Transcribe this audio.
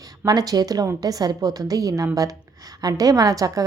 మన చేతిలో ఉంటే సరిపోతుంది ఈ నంబర్. అంటే మనం చక్కగా.